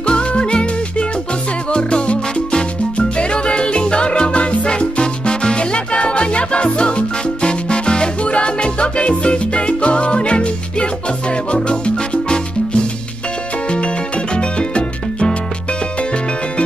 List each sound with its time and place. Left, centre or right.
0.0 s music: left
1.7 s salsa music: left
13.7 s music: left